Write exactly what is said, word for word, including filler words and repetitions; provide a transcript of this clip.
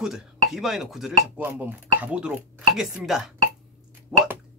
코드, B 마이너 코드를 잡고 한번 가보도록 하겠습니다. One,